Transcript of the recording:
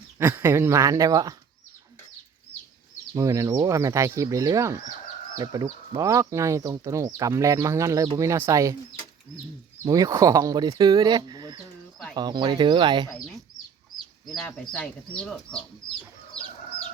ให้มันหมานได้บ่ มื้อนั้นโอ้ ให้แม่ถ่ายคลิปได้เรื่อง ได้ปลาดุกบอกไงตรงตัวนู้นกำแลนมาเฮือนเลย บ่มีแนวใส่ บ่มีของ บ่ได้ถือเด้ ของบ่ได้ถือไป ของบ่ได้ถือไป ไปไหม เวลาไปใส่ก็ถือรถของ